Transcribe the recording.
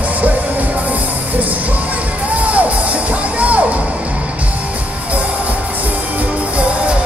Destroy me, Chicago!